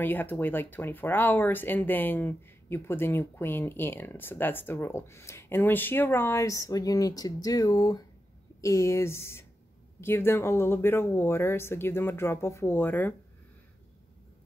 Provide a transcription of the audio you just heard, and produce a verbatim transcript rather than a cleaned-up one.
You have to wait like twenty-four hours and then you put the new queen in. So that's the rule. And when she arrives, what you need to do is give them a little bit of water. So give them a drop of water.